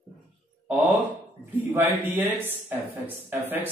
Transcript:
और dy dx fx, fx।